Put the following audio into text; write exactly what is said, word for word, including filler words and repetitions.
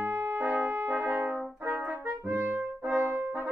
(no speech)